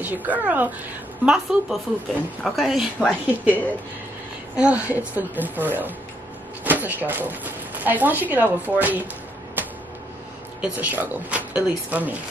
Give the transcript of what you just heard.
Your girl, my fupa fooping, okay? Like, it's fooping for real. It's a struggle. Like, once you get over 40, it's a struggle, at least for me.